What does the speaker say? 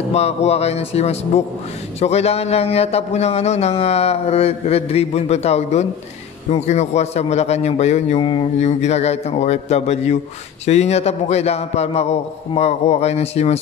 Makakuha kayo ng Seaman's Book. So kailangan lang yata po ng red ribbon ba tawag doon? Yung kinukuha sa Malacanang ba yun? Yung ginagamit ng OFW. So yun yata po kailangan para makakuha kayo ng Seaman's.